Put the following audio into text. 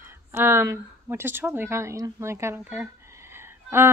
Which is totally fine. Like, I don't care.